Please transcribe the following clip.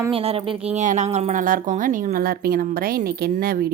எல்லோரும் எப்படி இருக்கீங்க? நாங்கள் ரொம்ப நல்லா இருக்கோங்க. நீங்களும் நல்லா இருப்பீங்க நம்புகிறேன். இன்றைக்கி என்ன வீடியோ?